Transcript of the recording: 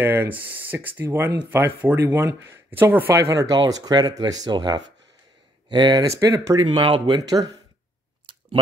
561, 541. It's over $500 credit that I still have. And it's been a pretty mild winter.